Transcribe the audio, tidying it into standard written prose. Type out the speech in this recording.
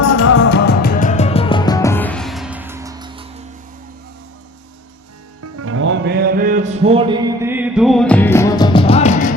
અમે રે છોડી દીધું જીવન તારી.